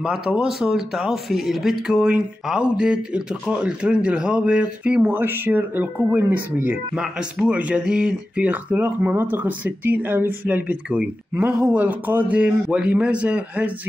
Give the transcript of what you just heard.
مع تواصل تعافي البيتكوين، عودة التقاء الترند الهابط في مؤشر القوة النسبية مع أسبوع جديد في اختراق مناطق 60,000 للبيتكوين. ما هو القادم ولماذا هذه؟